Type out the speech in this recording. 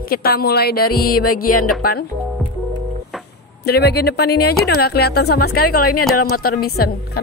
Kita mulai dari bagian depan. Dari bagian depan ini aja udah nggak kelihatan sama sekali kalau ini adalah motor Byson.